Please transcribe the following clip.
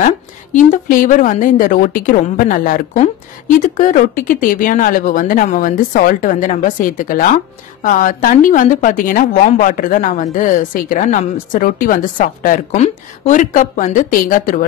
இந்த ஃப்ளேவர் வந்து இந்த ரொட்டிக்கு ரொம்ப நல்லா இருக்கும். இதுக்கு ரொட்டிக்கு தேவையான அளவு வந்து நம்ம வந்து சால்ட் வந்து நம்ம சேர்த்துக்கலாம். தண்ணி வந்து பாத்தீங்கன்னா வார்ம் வாட்டர் தான் நான் வந்து சேர்க்கிறேன். நம் ரொட்டி வந்து சாஃப்டா இருக்கும். ஒரு கப் வந்து தேங்காய் துருவல்.